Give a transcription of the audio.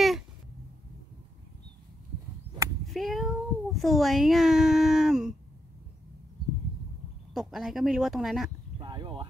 ฟิวสวยงาม ตกอะไรก็ไม่รู้ว่าตรงนั้นอะ ปลายเปล่าวะ?